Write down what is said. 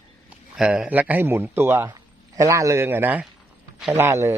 แล้วก็ให้หมุนตัวให้ล่าเริงอะนะ ให้ล่าเริง